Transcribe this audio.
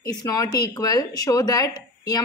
Is not equal. Show that m.